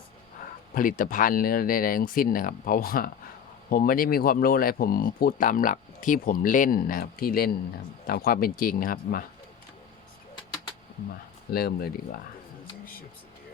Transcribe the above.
ผลิตภัณฑ์หรืออะไรใดๆทั้งสิ้นนะครับ เพราะว่า ผมไม่ได้มีความรู้อะไร ผมพูดตามหลักที่ผมเล่นนะครับ ที่เล่นนะครับ ตามความเป็นจริงนะครับ มา เริ่มเลยดีกว่า